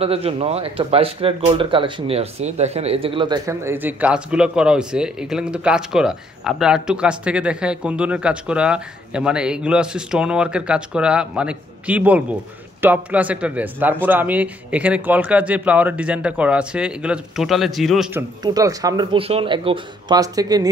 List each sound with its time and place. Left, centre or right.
0.0 s speech: right; by 18.2 s centre
18.4 s speech: centre